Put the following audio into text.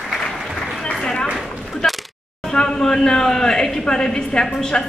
Bună seara! Cu toții aflam în echipa revistei acum 6